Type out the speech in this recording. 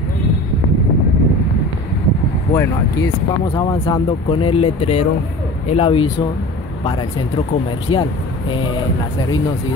Bueno, aquí vamos avanzando con el letrero, el aviso para el centro comercial en acero inoxidable.